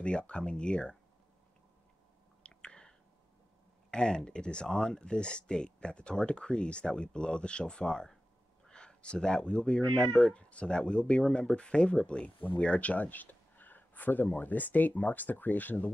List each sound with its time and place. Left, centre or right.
0.0 s speech: centre
2.4 s whispering: centre
3.9 s speech: centre
12.4 s speech: left